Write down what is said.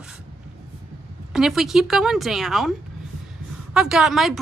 And if we keep going down, I've got my